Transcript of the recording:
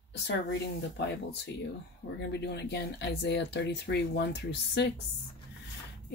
Start reading the Bible to you. We're going to be doing again Isaiah 33, 1 through 6.